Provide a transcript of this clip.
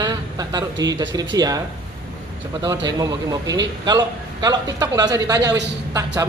Tak taruh di deskripsi ya. Siapa tahu ada yang mau booking-booking ini. Kalau TikTok nggak usah ditanya, wis tak jamin.